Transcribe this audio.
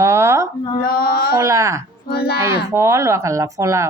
Lo. Phola. Phola. Ei pho lo akar la phola.